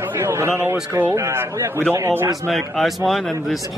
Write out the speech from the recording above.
They're not always cold. We don't always make ice wine, and this